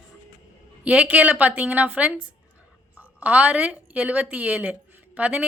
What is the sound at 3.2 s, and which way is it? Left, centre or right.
A woman's voice, right.